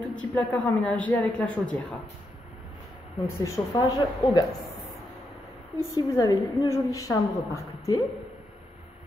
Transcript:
Tout petit placard aménagé avec la chaudière. Donc c'est chauffage au gaz. Ici, vous avez une jolie chambre parquetée.